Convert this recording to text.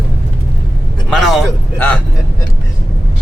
మనం.